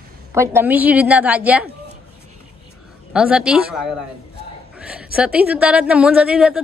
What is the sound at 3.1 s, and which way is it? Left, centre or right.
A woman's voice, centre.